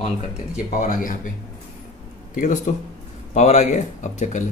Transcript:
On करते हैं। देखिए पावर आ गया यहाँ पे। ठीक है दोस्तों, पावर आ गया। अब चेक कर लेते।